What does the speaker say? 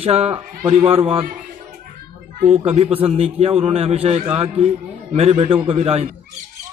हमेशा परिवारवाद को कभी पसंद नहीं किया। उन्होंने हमेशा ये कहा कि मेरे बेटे को कभी राजनीति।